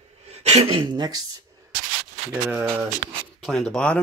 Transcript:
Next, I gotta plan the bottom.